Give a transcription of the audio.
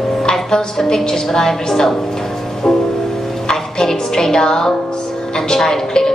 I've posed for pictures with ivory soap. I've petted stray dogs and child.